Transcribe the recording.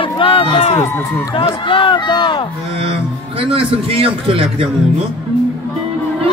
Da, serios, mulțumim frumos. Hai noi să încheiem câte o leacă de mult, nu?